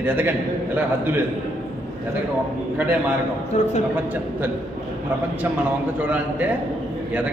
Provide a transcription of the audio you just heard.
ఎదగండి, ఎలా హద్దు లేదు, ఎదగడం ఒక్కటే మార్గం. ప్రపంచం మన వంక చూడాలంటే.